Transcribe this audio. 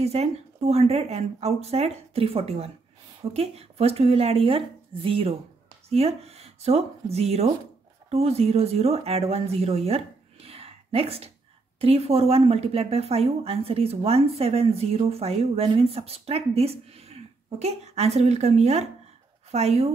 Is an 200 and outside 341. Okay, first we will add here 0 here. So 0 2 0 0, add 1 0 here. Next 341 multiplied by 5, answer is 1705. When we subtract this, okay, answer will come here 5.